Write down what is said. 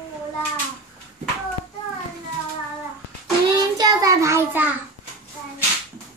明明就在拍照。